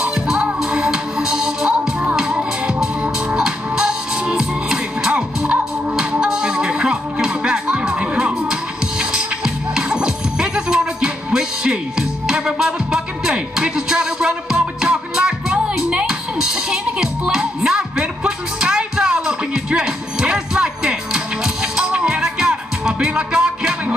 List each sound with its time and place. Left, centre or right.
0.1 s music: centre
1.7 s music: centre
3.4 s music: centre